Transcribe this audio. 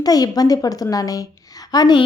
ఇబ్బంది పడుతున్నానే అని.